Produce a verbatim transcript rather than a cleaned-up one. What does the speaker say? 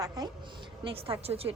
দেখাই। নেক্সট থাকছে হচ্ছে।